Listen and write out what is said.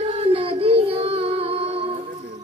नदियाँ।